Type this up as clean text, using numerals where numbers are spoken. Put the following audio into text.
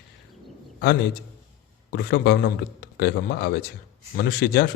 આને જ કૃષ્ણ ભાવનામૃત કહેવામાં આવે છે. મનુષ્ય જ્યાં